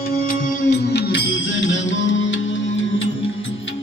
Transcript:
तुझ नमो.